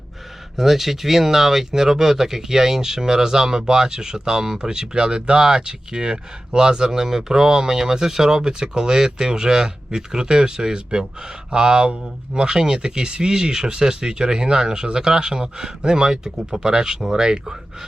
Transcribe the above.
Значить, він навіть не робив так, як я іншими разами бачив, що там причіпляли датчики лазерними променями. Це все робиться, коли ти вже відкрутив все і збив. А в машині такій свіжій, що все стоїть оригінально, що закрашено, вони мають таку поперечну рейку.